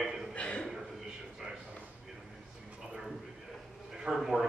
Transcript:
is a pen editor position, so I have some, maybe some other, I've heard more.